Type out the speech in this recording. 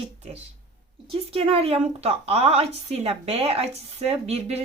Eşittir. İkizkenar yamukta A açısıyla B açısı birbirine